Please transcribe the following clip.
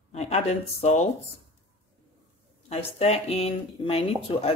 I added salt. I stir in. You might need to